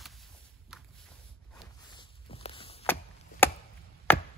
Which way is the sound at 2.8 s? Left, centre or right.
Centre.